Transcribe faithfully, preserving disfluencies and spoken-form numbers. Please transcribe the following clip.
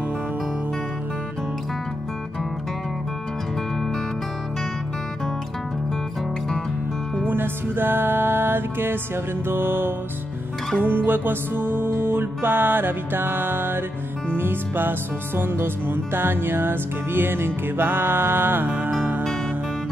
Una ciudad que se abre en dos, un hueco azul para habitar. Mis pasos son dos montañas que vienen, que van.